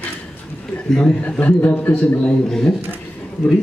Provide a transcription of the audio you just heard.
धन्यवाद क्वेसनको लागि होइन।